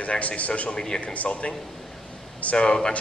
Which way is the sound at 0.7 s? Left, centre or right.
Left.